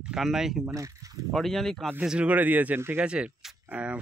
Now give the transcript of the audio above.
কান্নায় মানে অরিজিনালি কাঁদতে শুরু করে দিয়েছেন, ঠিক আছে।